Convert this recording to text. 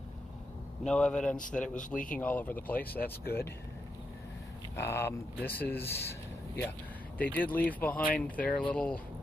No evidence that it was leaking all over the place. That's good. This is, yeah, they did leave behind their little